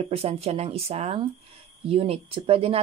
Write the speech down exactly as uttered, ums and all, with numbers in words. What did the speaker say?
Represent siya ng isang unit. So, pwede natin